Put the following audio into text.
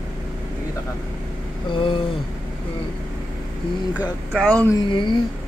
Hindi kita ka na. Kaon ni.